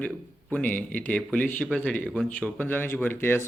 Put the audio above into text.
पुणे इथे पोलीस शिपाईसाठी एकूण 54 जागांची भरती आहे.